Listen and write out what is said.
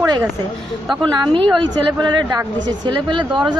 পড়ে গেছে। তখন আমি ওই ছেলেপেলের ডাক দিছি, ছেলেপেলে দরজা।